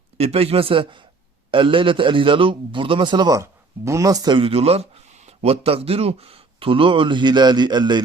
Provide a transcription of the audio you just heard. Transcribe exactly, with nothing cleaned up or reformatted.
E peki mesela el-leylete el-hilalu burada mesela var. Bunu nasıl tevil ediyorlar? Ve takdiru tulu'ul hilali el.